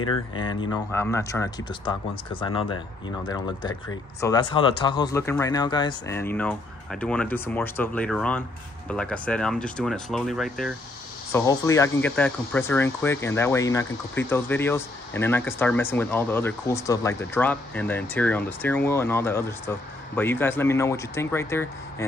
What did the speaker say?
And you know, I'm not trying to keep the stock ones because I know that, you know, they don't look that great. So that's how the Tahoe's looking right now, guys. And you know, I do want to do some more stuff later on, but like I said, I'm just doing it slowly right there. So hopefully I can get that compressor in quick, and that way, you know, I can complete those videos, and then I can start messing with all the other cool stuff like the drop and the interior on the steering wheel and all the other stuff. But you guys let me know what you think right there. And